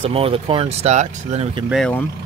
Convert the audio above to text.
To mow the corn stalks, so then we can bale them.